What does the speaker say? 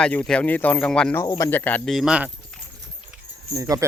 อยู่แถวนี้ตอนกลางวันเนาะโอ้บรรยากาศดีมาก นี่ก็เป็น